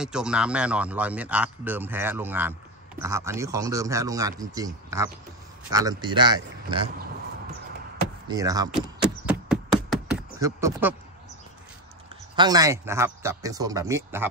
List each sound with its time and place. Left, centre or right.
0.0 s speech: centre
8.3 s speech: centre
9.2 s knock: centre
12.4 s speech: centre